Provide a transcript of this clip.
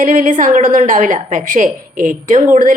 വലിയ സങ്കടമൊന്നും ഉണ്ടാവില്ല. പക്ഷേ ഏറ്റവും കൂടുതൽ